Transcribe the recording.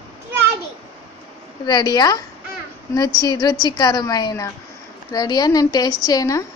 రెడీయా? రుచికరమైన రెడీయా? నేను టేస్ట్ చేయనా?